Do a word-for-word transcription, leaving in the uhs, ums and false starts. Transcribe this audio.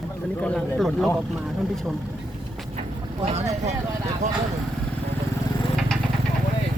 ตอนนี้กำลังปลดล็อกออกมาท่านผู้ชม